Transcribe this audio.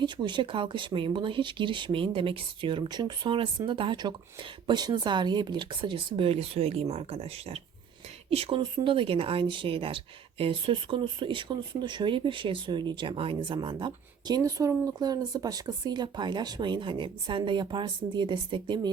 Hiç bu işe kalkışmayın, buna hiç girişmeyin demek istiyorum. Çünkü sonrasında daha çok başınız ağrıyabilir. Kısacası böyle söyleyeyim arkadaşlar. İş konusunda da gene aynı şeyler söz konusu. İş konusunda şöyle bir şey söyleyeceğim aynı zamanda. Kendi sorumluluklarınızı başkasıyla paylaşmayın. Hani sen de yaparsın diye desteklemeyin.